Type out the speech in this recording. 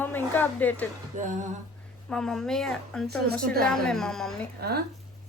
ఇంకా అప్డేటెడ్. మా మమ్మీ అంత ముసలామె మా మమ్మీ. ఆ?